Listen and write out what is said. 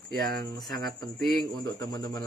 yang sangat penting untuk teman-teman.